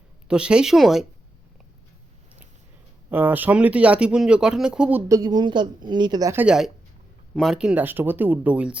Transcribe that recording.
তো সেই সময় সম্মিলিত জাতিপুঞ্জ গঠনে খুব উদ্যোগী ভূমিকা নিতে দেখা যায় মার্কিন রাষ্ট্রপতি উড্রো উইলসন।